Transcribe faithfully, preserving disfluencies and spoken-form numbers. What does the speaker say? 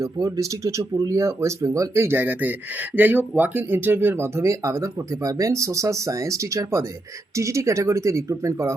Four, district হচ্ছে Purulia, West Bengal এই জায়গাতে। যাই হোক, ওয়াক ইন ইন্টারভিউয়ের মাধ্যমে আবেদন করতে পারবেন social science teacher পদে। টিজিটি ক্যাটাগরিতে রিক্রুটমেন্ট করা।